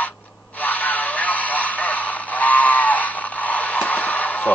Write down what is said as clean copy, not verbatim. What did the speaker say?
So.